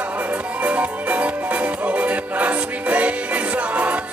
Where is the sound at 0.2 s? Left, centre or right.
Right.